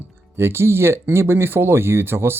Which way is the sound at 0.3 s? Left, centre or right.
Right.